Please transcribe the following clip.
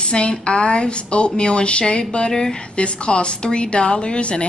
St. Ives oatmeal and shea butter. This costs $3 and it